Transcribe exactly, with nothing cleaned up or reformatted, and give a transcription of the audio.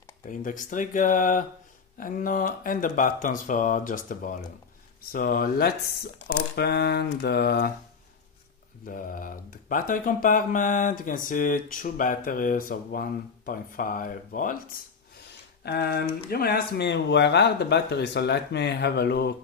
The index trigger and, no, and the buttons for just the volume. So let's open the, the, the battery compartment. You can see two batteries of one point five volts. And you may ask me, where are the batteries? So let me have a look.